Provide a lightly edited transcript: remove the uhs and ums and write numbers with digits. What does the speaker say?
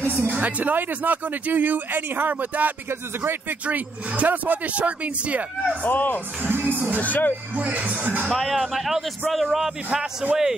And tonight is not going to do you any harm with that because it was a great victory. Tell us what this shirt means to you. Oh, the shirt. My eldest brother Robbie passed away.